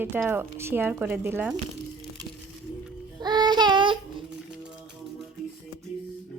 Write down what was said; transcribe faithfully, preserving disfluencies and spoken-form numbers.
এটা শেয়ার করে দিলাম।